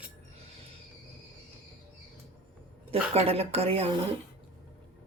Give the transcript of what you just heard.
ഇത് കടലക്കറിയാണ്.